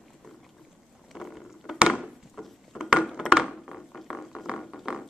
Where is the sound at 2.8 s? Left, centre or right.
Centre.